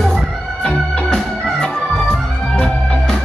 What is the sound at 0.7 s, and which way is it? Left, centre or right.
Music, centre.